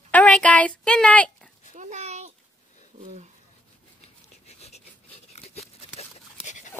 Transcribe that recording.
Alright, guys. Good night. Good night.